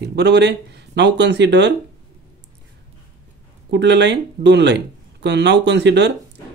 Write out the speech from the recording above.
बरोबर आहे. नाव कन्सिडर कुठलं लाईन? दोन लाईन. नाव कन्सिडर.